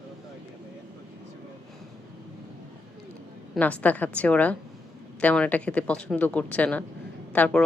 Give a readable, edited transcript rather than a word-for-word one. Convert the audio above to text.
নাস্তা খাচ্ছে ওরা, তেমন একটা খেতে পছন্দ করছে না। তারপর।